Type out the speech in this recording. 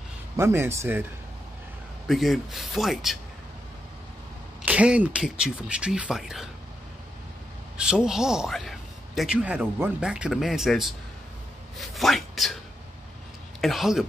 My man said, begin fight. Ken kicked you from Street Fighter so hard that you had to run back to the man says, fight, and hug him.